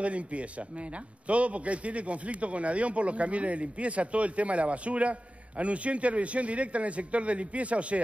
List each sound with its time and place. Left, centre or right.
0.0 s a man's voice: right